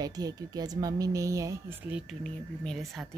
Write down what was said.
बैठी है क्योंकि आज मम्मी नहीं है, इसलिए टूनी अभी मेरे साथ ही।